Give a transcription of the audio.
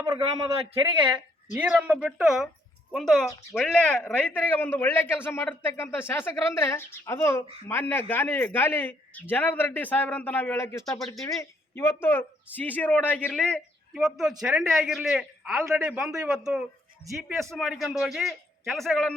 ಗ್ರಾಮದ ಕೆರೆಗೆ ನೀರನ್ನು ಬಿಟ್ಟು ಒಂದು ಒಳ್ಳೆಯ ರೈತರಿಗೆ ಒಂದು ಒಳ್ಳೆಯ ಕೆಲಸ ಮಾಡಿರ್ತಕ್ಕಂಥ ಶಾಸಕರಂದರೆ ಅದು ಮಾನ್ಯ ಗಾಲಿ ಜನಾರ್ದನ್ ರೆಡ್ಡಿ ಸಾಹೇಬ್ರಂತ ನಾವು ಹೇಳೋಕ್ಕೆ ಇಷ್ಟಪಡ್ತೀವಿ. ಇವತ್ತು CC road ಆಗಿರಲಿ, ಇವತ್ತು ಚರಂಡಿ ಆಗಿರಲಿ, ಆಲ್ರೆಡಿ ಬಂದು ಇವತ್ತು GPS ಮಾಡಿಕೊಂಡು ಹೋಗಿ ಕೆಲಸಗಳನ್ನು.